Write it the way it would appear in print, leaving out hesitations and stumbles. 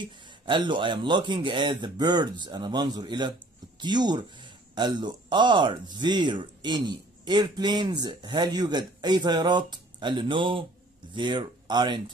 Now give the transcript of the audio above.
قال له I am looking at the birds، أنا بنظر إلى الطيور. قال له are there any airplanes؟ هل يوجد أي طيارات؟ قال له no there aren't.